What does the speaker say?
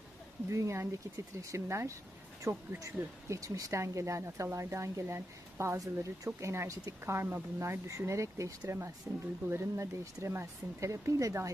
Bünyendeki titreşimler çok güçlü. Geçmişten gelen, atalardan gelen, bazıları çok enerjetik karma bunlar. Düşünerek değiştiremezsin, duygularınla değiştiremezsin, terapiyle dahi.